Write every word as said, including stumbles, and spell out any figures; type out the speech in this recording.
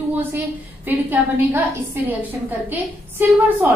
से, फिर क्या बनेगा, इससे रिएक्शन करके सिल्वर सॉल्ट।